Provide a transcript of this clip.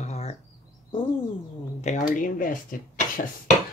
Heart. Ooh, they already invested. Just.